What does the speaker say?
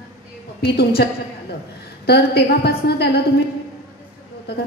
ते पपी तुमच्याकडे आलं, तर तेव्हापासून त्याला तुम्ही होतं का?